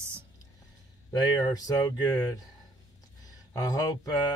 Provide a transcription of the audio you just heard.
They are so good. I hope